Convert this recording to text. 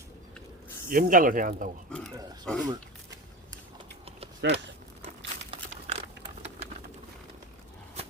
염장을 해야 한다고. 소금을. 됐어.